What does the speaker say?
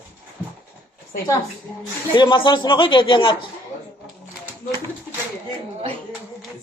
Şöyle masanın üstüne koy da hediyen at.